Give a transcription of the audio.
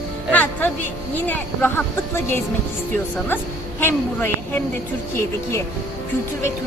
Ha tabii yine rahatlıkla gezmek istiyorsanız hem burayı hem de Türkiye'deki kültür ve